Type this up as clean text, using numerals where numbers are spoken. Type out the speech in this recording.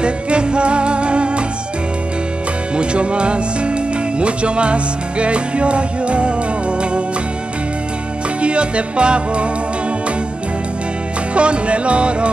Te quejas mucho más que lloro yo. Yo te pago con el oro.